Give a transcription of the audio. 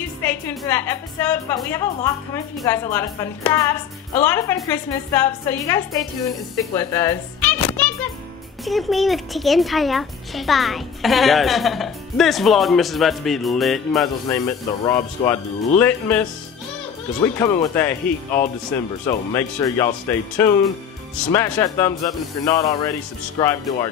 You stay tuned for that episode, but we have a lot coming for you guys, a lot of fun crafts, a lot of fun Christmas stuff, so you guys stay tuned and stick with us. And stick with me with Tig and Tyler. Bye. Guys, this Vlogmas is about to be lit. You might as well name it the Rob Squad Litmas, because we coming with that heat all December. So make sure y'all stay tuned. Smash that thumbs up, and if you're not already, subscribe to our